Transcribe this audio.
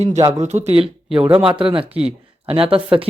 जागृत होतील एवढं मात्र नक्की. आणि आता सखी.